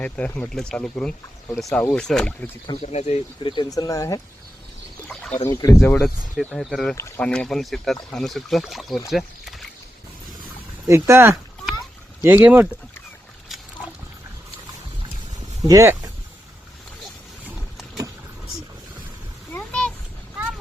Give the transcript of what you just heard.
आहे, तर म्हटलं चालू करून थोडंसं आऊ असं. इकडे चिखल करण्याचं इकडे टेन्शन नाही आहे, कारण इकडे जवळच शेत आहे, तर पाणी आपण शेतात आणू शकतो वरच्या. एकता ये घे मोठ घे.